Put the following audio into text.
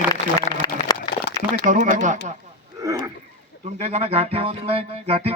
केल्याशिवाय राहणार नाही. तुम्ही करू नका. तुमच्या ज्यांना गाठी होत नाही, गाठी.